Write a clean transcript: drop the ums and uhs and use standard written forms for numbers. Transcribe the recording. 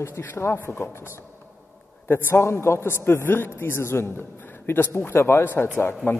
Die Strafe Gottes. Der Zorn Gottes bewirkt diese Sünde. Wie das Buch der Weisheit sagt, man